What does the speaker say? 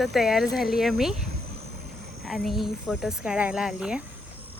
तयार झाली आहे मी आणि फोटोज काढायला आली आहे.